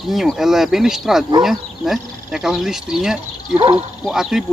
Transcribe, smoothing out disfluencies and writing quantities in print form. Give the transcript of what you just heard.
Ela é bem listradinha, né? Tem aquelas listrinhas e o povo atribui.